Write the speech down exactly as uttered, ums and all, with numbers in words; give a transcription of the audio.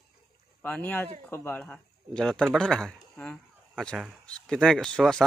पानी आज खूब बढ़ा। जलस्तर बढ़ रहा है? हाँ। अच्छा, कितने?